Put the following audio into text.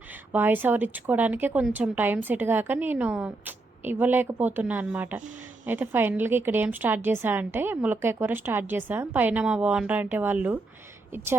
Voice over ఇచ్చుకోవడానికి కొంచెం time set కాక నేను ఇవ్వలేకపోతున్నాను అనమాట. అయితే ఫైనల్గా ఇక్కడ ఏం స్టార్ట్ చేసా అంటే ములక్కాయ కూర స్టార్ట్ చేసా. పైన మా ఓనర్ అంటే వాళ్ళు ఇచ్చారు.